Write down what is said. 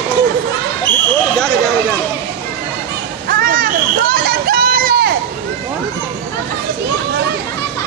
ގޯލެއް، ގޯލެއް!